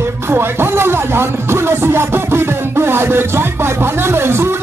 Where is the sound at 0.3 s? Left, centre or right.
Right.